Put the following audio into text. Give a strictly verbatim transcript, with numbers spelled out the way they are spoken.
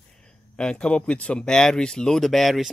And come up with some batteries, load the batteries.